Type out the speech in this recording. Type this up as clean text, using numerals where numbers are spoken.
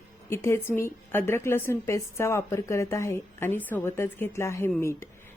इथेच मी अद्रक लसूण पेस्टचा वापर करत आहे आणि सोबतच घेतला आहे मीठ.